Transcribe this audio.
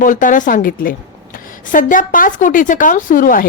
बोलताना सांगितले. सध्या 5 कोटीचे काम सुरू आहे.